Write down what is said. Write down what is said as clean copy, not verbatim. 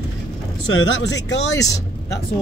So that was it, guys. That's all.